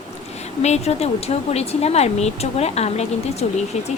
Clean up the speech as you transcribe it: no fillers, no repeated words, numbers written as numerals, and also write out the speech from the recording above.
মেট্রোতে উঠেও পড়েছিলাম, আর মেট্রো করে আমরা কিন্তু চলে এসেছি।